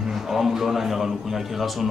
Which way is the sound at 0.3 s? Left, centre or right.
Centre.